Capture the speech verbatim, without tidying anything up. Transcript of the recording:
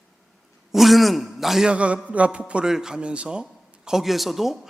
우리는 나이아가라 폭포를 가면서 거기에서도.